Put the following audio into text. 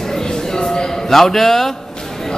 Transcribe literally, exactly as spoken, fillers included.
Louder.